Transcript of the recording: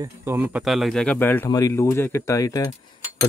तो हमें पता लग जाएगा बेल्ट हमारी लूज है कि टाइट है।